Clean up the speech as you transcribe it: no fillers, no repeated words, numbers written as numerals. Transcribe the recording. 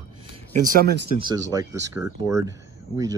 In some instances, like the skirtboard, we